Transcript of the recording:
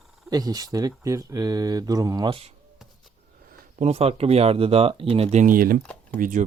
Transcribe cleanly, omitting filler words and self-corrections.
Eh iştelik bir durum var. Bunu farklı bir yerde daha yine deneyelim. Video.